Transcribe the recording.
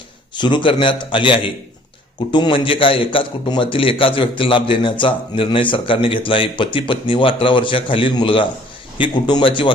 सुरू करण्यात आली आहे. कुटुंब म्हणजे काय? एकाच कुटुंबातील एकाच व्यक्तीला लाभ देण्याचा निर्णय सरकारने घेतला आहे. पती, पत्नी व 18 वर्षाखालील मुलगा ही कुटुंबाची.